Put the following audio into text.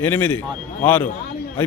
86.